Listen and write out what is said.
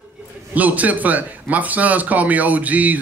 Little tip for that. My sons call me OGs.